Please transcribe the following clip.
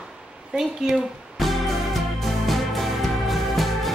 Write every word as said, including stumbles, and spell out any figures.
Thank you.